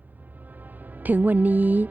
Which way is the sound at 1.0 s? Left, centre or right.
Right.